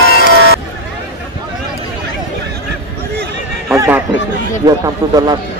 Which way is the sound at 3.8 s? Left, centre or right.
Centre.